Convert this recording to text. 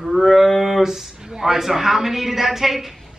Gross. All right, so how many did that take?